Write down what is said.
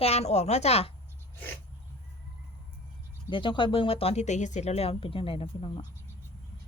แต่อ่านออกเนาะจ้ะ เดี๋ยวจังค่อยเบิ่งว่าตอนที่เตยเฮ็ดเสร็จแล้วแล้วมันเป็นจังไดเนาะพี่น้องเนาะ